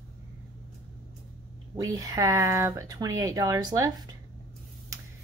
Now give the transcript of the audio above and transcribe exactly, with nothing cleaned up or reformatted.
We have twenty-eight dollars left.